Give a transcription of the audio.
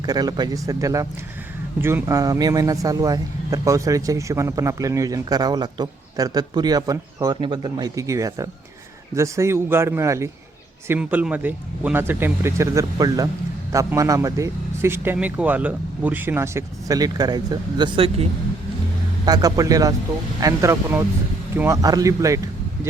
करायला पाहिजे. सध्याला जून मे महिना चालू आहे, तर पावसाळ्याच्या हिशोबानं पण आपलं नियोजन करावं लागतो. तर तत्पूर्वी आपण फवारणीबद्दल माहिती घेऊया. आता जसंही उघाड मिळाली, सिम्पलमध्ये उन्हाचं टेम्परेचर जर पडलं, तापमानामध्ये सिस्टॅमिकवालं बुरशीनाशक सिलेक्ट करायचं. जसं की टाका पडलेला असतो, अँथ्राक्नोज किंवा अर्ली ब्लाईट. जे.